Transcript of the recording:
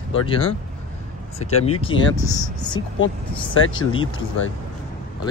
Dodge Ram. Esse aqui é 1.500, 5.7 litros, velho. Olha.